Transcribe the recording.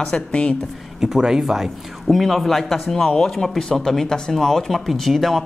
A70 e por aí vai. O Mi 9 Lite está sendo uma ótima opção também, está sendo uma ótima pedida, é uma